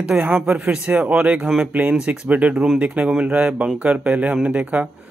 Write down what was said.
तो यहाँ पर फिर से और एक हमें plane 6 bedded room देखने को मिल रहा है। बंकर पहले हमने देखा।